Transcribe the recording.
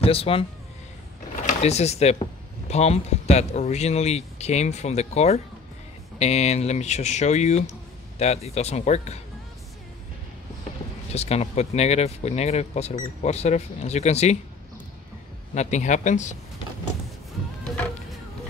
This one, this is the pump that originally came from the car, and let me just show you that it doesn't work. Just gonna put negative with negative, positive with positive. As you can see, nothing happens.